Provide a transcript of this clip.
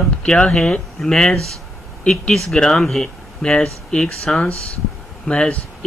क्या है? महज 21 ग्राम है, महज एक सांस, महज।